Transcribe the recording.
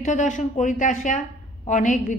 তীর্থদর্শন করিতে আসিয়া অনেক।